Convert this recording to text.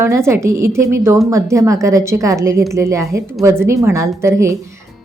बनवण्यासाठी इथे मी दोन मध्यम आकाराचे कारले घेतलेले आहेत. वजनी म्हणाल तर हे